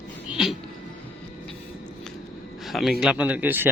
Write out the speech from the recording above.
আমি এগুলো আপনাদেরকে শেয়ার।